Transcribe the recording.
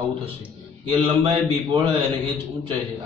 આવું થશે. એલ લંબાઈ, બી પહોળાઈ અને એચ ઊંચાઈ છે.